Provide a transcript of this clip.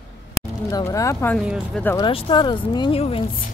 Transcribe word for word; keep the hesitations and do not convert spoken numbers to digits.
Dobra, pan mi już wydał resztę, rozmienił, więc